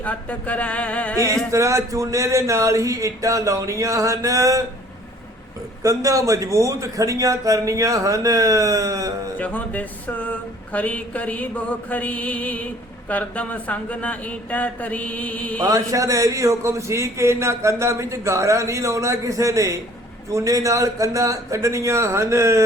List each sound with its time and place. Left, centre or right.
0.0 s speech: centre
1.5 s a man's voice: right
5.8 s a man's voice: right
9.4 s speech: centre
15.6 s a man's voice: right